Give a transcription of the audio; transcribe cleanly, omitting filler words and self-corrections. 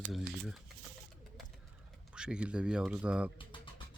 Gördüğünüz gibi bu şekilde bir yavru daha.